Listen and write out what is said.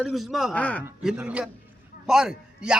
எந்திரிங்க பாரு.